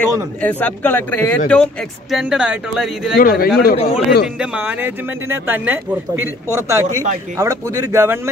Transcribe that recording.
Sub collector ഏറ്റവും extended ആയിട്ടുള്ള രീതിയിലേക്ക് കോളേജിന്റെ മാനേജ്മെന്റിനെ തന്നെ പുറത്താക്കി. അവിടെ പുതിയൊരു ഗവൺമെന്റ്.